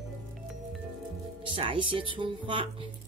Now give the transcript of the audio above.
撒一些葱花。